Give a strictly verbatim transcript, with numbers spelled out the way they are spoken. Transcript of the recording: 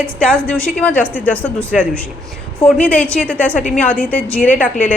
त्याच दिवशी किंवा जास्तीत जास्त दुसऱ्या दिवशी फोडणी द्यायची आहे. तर त्यासाठी मी आधी ते जिरे टाकलेले.